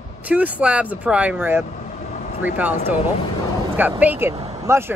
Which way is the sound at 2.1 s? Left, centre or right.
Left.